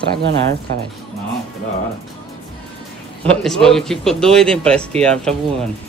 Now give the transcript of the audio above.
Estragando a árvore, caralho. Não, que da hora. Esse bagulho aqui ficou doido, hein? Parece que a árvore tá voando.